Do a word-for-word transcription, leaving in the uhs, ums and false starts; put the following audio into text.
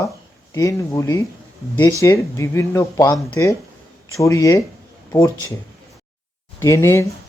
ট্রেনগুলি দেশের বিভিন্ন প্রান্তে ছড়িয়ে পড়ছে। ট্রেনের।